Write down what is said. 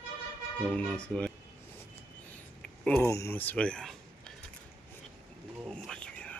ఓం నమ శివాయ. ఓం నమ శివాయ. ఓం లక్ష్మీ.